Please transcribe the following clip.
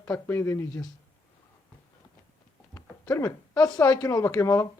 Takmayı deneyeceğiz. Tırmık, az sakin ol bakayım oğlum.